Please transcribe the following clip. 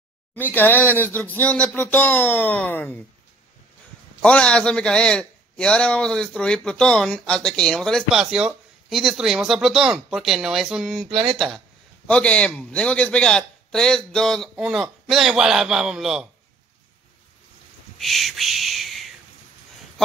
Micael en destrucción de Plutón. Hola, soy Micael y ahora vamos a destruir Plutón hasta que lleguemos al espacio y destruimos a Plutón, porque no es un planeta. Ok, tengo que despegar. 3, 2, 1. Me da igual, vámonos.